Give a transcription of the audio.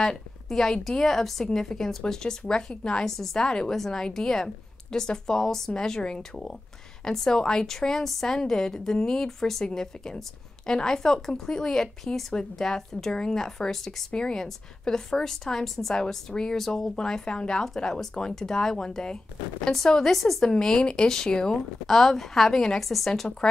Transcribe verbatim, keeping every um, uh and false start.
The idea of significance was just recognized as that. It was an idea, just a false measuring tool. And so I transcended the need for significance, and I felt completely at peace with death during that first experience for the first time since I was three years old when I found out that I was going to die one day. And so this is the main issue of having an existential crisis.